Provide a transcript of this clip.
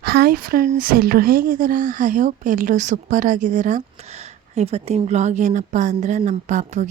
Hi friends, ಎಲ್ಲರೂ ಹೇಗಿದ್ದೀರಾ? I hope ಎಲ್ಲರೂ ಸೂಪರ್ ಆಗಿದ್ದೀರಾ. ಇವತ್ತಿನ ವ್ಲಾಗ್ ಏನಪ್ಪ ಅಂದರೆ, ನಮ್ಮ ಪಾಪುಗೆ.